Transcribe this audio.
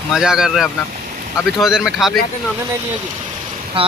मजा कर रहे हैं अपना। अभी थोड़ी देर में खा पी। हाँ।